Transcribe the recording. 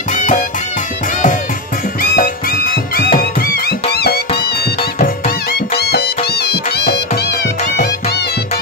(no speech)